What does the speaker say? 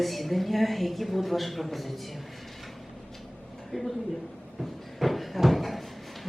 Засідання. Які будуть ваші пропозиції? Хай буде є. Так.